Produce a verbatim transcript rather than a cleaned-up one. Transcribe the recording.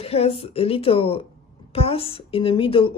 It has a little path in the middle.